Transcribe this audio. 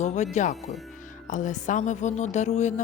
Слово "дякую", але саме воно дарує нам.